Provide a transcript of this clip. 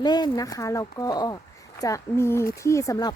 เล่นนะคะแล้วก็จะมีที่สำหรับ